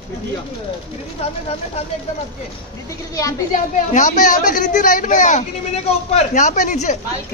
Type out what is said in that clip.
सामने सामने सामने एकदम आपके। यहाँ पे कृति राइट में, यहाँ पे नीचे।